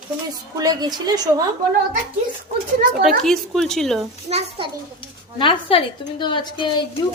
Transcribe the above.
তুমি স্কুলে গেছিলে সোহম? বলো, ওটা কি স্কুল ছিল? ওটা কি স্কুল ছিল? নার্সারি। নার্সারি। তুমি তো আজকে ইউ.